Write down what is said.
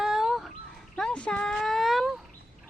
ว น้องสาม